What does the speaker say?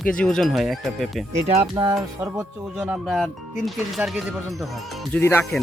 KG ওজন হয় একটা পেঁপে? এটা আপনার সর্বোচ্চ ওজন আপনার 3 কেজি 4 কেজি পর্যন্ত হয় যদি রাখেন।